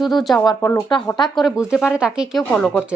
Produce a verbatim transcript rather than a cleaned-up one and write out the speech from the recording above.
দূর যাওয়ার পর লোকটা হঠাৎ করে বুঝতে পারে তাকে কেউ ফলো করছে।